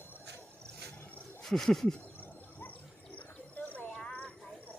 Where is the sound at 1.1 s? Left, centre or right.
Left.